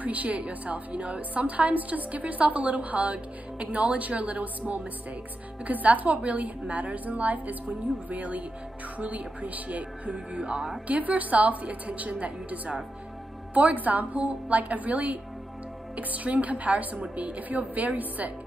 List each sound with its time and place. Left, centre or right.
0.0 s a woman's voice: right
10.9 s a woman's voice: right